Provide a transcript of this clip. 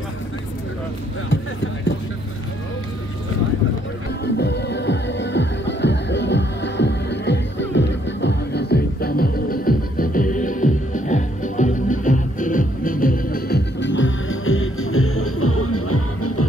(no speech)